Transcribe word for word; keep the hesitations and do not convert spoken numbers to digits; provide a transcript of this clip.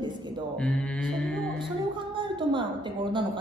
ですけど、それをそれを考えるとまあお手頃なのか。